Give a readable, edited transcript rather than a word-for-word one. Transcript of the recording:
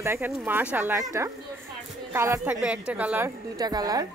দেখেন মাশাআল্লাহ, একটা কালার থাকবে, একটা কালার, দুইটা কালার।